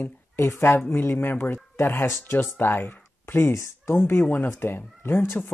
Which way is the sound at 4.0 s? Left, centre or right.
Left.